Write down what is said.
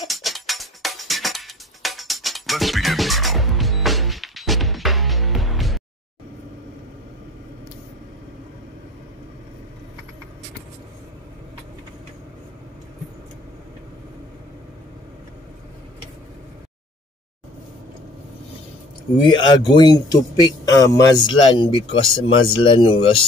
Let's begin now. We are going to pick Mazlan because Mazlan was